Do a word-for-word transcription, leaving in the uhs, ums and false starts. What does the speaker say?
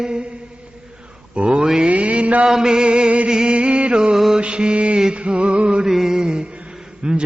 ওই নামেরই রশি ধরে।